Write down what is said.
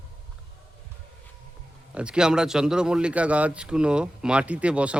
আজকে আমরা চন্দ্রমল্লিকা গাছগুলো মাটিতে বসাবো।